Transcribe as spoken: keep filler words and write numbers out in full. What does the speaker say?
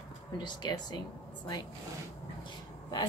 I'm just guessing. It's like, but I